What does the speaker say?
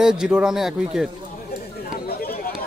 0 রানে 1 উইকেট।